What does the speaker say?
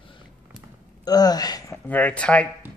Ugh, very tight.